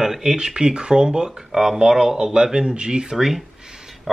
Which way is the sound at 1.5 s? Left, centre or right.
Centre.